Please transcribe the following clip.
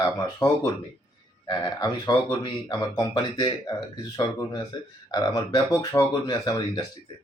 আমার সহকর্মী, আমি সহকর্মী আমার কোম্পানিতে কিছু সহকর্মী আছে, আর আমার ব্যাপক সহকর্মী আছে আমার ইন্ডাস্ট্রিতে।